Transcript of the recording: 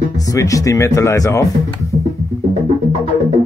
Switch the metalizer off.